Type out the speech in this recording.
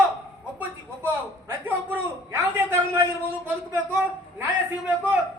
ಒಬ್ಬ ಒಬ್ಬ ಪ್ರತಿಯೊಬ್ಬರು ಯಾವುದೇ ಧರ್ಮ ಆಗಿರ್ಬೋದು ಬದುಕಬೇಕು, ನ್ಯಾಯ ಸಿಗಬೇಕು.